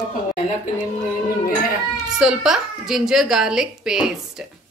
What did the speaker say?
ಸ್ವಲ್ಪ ginger garlic paste.